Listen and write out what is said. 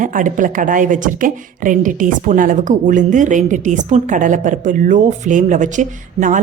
அடுப்பில் கடாய் வச்சுருக்கேன். 2 டீஸ்பூன் அளவுக்கு உளுந்து, 2 டீஸ்பூன் கடலைப்பருப்பு லோ ஃப்ளேமில் வச்சு 4